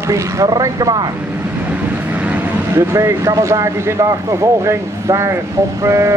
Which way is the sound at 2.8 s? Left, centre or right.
Right.